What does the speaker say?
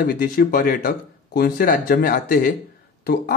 विदेशी पर्यटक कौन से राज्य में आते हैं? तो।